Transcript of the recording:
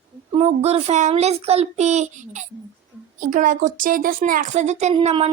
ముగ్గురు ఫ్యామిలీస్ కలిపి ఇక్కడికి వచ్చి అయితే స్నాక్స్ అయితే తింటున్నాం.